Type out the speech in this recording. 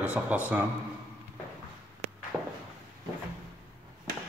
Saxlasın.